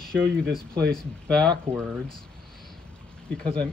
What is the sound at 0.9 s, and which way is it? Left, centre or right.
Speech, centre.